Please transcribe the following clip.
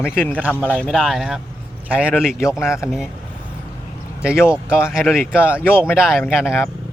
ไม่ขึ้นก็ทำอะไรไม่ได้นะครับ ใช้ไฮดรอลิกยกนะคันนี้ จะโยกก็ไฮดรอลิกก็โยกไม่ได้เหมือนกันนะครับ